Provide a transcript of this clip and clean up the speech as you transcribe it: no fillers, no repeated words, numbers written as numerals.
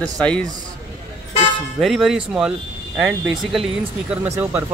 The size, it's very very small and basically in speaker में से वो perform.